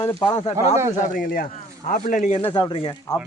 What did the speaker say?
வந்து பழம் சாப்பிட்டு ஆப்பிள் சாப்பிட்றீங்க இல்லையா? ஆப்பிளில் நீங்கள் என்ன சாப்பிட்றீங்க? ஆப்பிள்.